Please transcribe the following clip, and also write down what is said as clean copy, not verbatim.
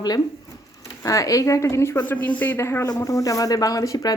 এই কয়েকটা জিনিসপত্র কিনতেই দেখা গেলো মোটামুটি আমাদের বাংলাদেশি প্রায়।